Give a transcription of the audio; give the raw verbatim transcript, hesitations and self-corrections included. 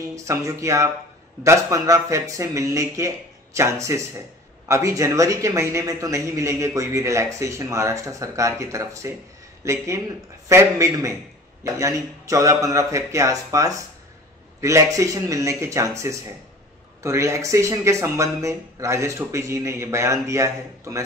समझो कि आप दस पंद्रह फेब से मिलने के चांसेस है। अभी जनवरी के महीने में तो नहीं मिलेंगे कोई भी रिलैक्सेशन महाराष्ट्र सरकार की तरफ से, लेकिन फेब मिड में यानी चौदह पंद्रह फेब के आसपास रिलैक्सेशन मिलने के चांसेस है। तो रिलैक्सेशन के संबंध में राजेश टोपे जी ने ये बयान दिया है, तो मैं।